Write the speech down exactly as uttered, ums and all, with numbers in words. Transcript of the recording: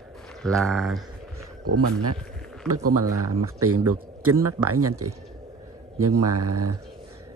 Là của mình á, đất của mình là mặt tiền được chín mét bảy nha anh chị. Nhưng mà.